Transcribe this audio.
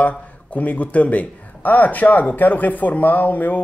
comigo também. Ah, Thiago, quero reformar o meu